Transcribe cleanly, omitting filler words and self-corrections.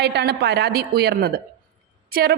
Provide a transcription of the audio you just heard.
ആയിട്ടാണ് പരാതി ഉയർന്നത്.